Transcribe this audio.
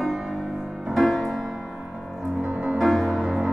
(no speech)